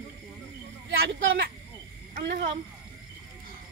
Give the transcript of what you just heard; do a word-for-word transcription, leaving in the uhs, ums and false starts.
Ra cho tôm ạ. Ăn nó không?